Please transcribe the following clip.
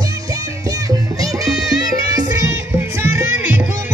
Suarane.